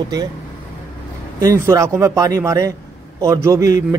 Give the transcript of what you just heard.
होते हैं। इन सुराखों में पानी मारें और जो भी।